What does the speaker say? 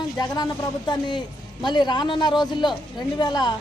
జగనన్న ప్రభుత్వాన్ని మళ్ళీ రానున్న రోజుల్లో 2000.